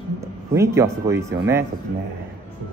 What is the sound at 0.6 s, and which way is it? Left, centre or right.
Speech, centre.